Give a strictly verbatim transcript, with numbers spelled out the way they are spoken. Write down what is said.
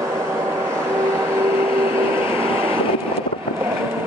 (no speech)